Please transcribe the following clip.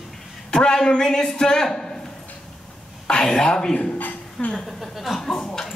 Prime Minister, I love you.